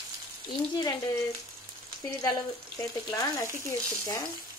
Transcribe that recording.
இஞ்சி 2 சிறிதளவு சேர்த்துக்கலாம், நசுக்கி வச்சுருக்கேன்.